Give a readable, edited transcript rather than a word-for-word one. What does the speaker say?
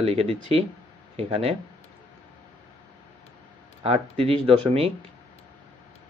লিখে দিচ্ছি এখানে 38 দশমিক।